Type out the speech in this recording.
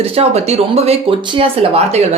த்ரிஷாவை பத்தி ரொம்பவே கொச்சையா சில வார்த்தைகள்.